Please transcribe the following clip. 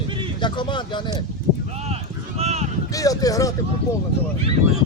Для команди, а не бігати, грати в футбол називається.